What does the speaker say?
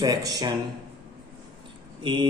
Fraction.